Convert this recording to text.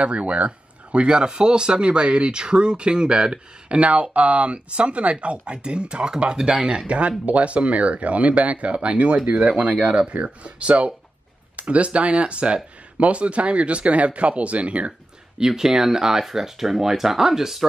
Everywhere. We've got a full 70 by 80 true king bed. And now, something I didn't talk about the dinette. God bless America. Let me back up. I knew I'd do that when I got up here. So, this dinette set, most of the time you're just gonna have couples in here. You can, I forgot to turn the lights on. I'm just straight.